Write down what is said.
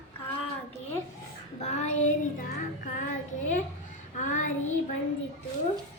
ಕಾಗೆ ಬಾಯೇರಿದ ಕಾಗೆ ಹಾರಿ ಬಂದಿತು.